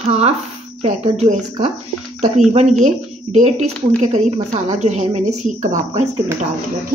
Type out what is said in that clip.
Half packet जो है इसका तकरीबन ये 1.5 टीस्पून के करीब मसाला जो है मैंने सीख कबाब का इसके अंदर डाल दिया।